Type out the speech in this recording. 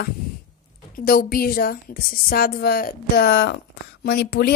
Да обижда, да се садва, да манипулира.